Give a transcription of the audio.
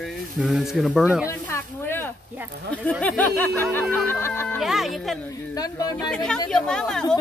And it's going to burn up. ผักหนูเด้อ Yeah, you can Don't burn my help your mama.